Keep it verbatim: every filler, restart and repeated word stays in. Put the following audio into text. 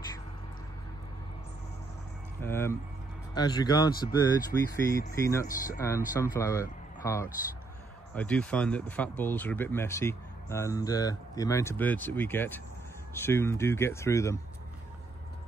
Um, as regards the birds, we feed peanuts and sunflower hearts. I do find that the fat balls are a bit messy, and uh, the amount of birds that we get soon do get through them.